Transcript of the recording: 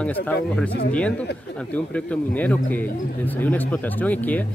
Han estado resistiendo ante un proyecto minero que se dio una explotación y que